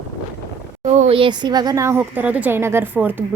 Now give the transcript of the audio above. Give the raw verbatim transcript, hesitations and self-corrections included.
So S, ಇವಾಗ ನಾವು ಹೋಗ್ತಾ ಇರೋದು ಜಯನಗರ್ ಫೋರ್ತ್.